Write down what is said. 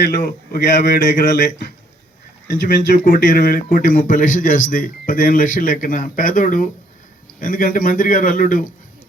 ఒక 57 ఎకరాలే, ఇంచుమించు 1,20,00,000 1,30,00,000 చేస్తుంది. 15 లక్షలు లెక్కన పేదోడు, ఎందుకంటే మంత్రి గారు అల్లుడు.